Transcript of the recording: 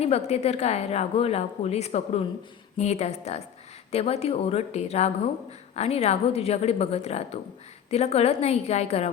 बघते तर काय, राघवला पोलीस पकडून नेत असतात. तेव्हा ती ओरडते, राघव, आणि राघव तिच्याकडे बघत राहतो. तिला कळत नाही काय करावं.